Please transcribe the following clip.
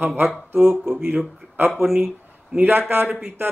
ভক্ত কবির আপনি, নিরাকার পিতা।